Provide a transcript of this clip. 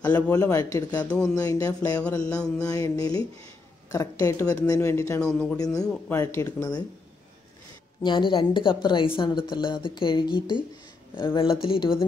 നല്ലപോലെ വഴറ്റിയെടുക്കുക. അതും ഒന്ന് അതിന്റെ ഫ്ലേവറെല്ലാം ഒന്ന് ആ എണ്ണയിൽ കറക്റ്റായിട്ട് വരുന്നതിന് വേണ്ടിയിട്ടാണ് ഒന്നും കൂടി ഒന്ന് വഴറ്റിയെടുക്കുന്നത്. ഞാൻ 2 കപ്പ് റൈസാണ് എടുത്തുള്ളത്. അത് കഴുകിയിട്ട് വെള്ളത്തിൽ 20